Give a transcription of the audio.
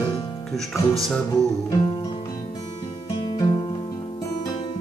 Que je trouve ça beau.